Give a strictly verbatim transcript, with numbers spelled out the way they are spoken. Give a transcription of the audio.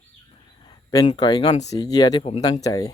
เป็นก๋อยง่อนสีเยียที่ผมตั้งใจ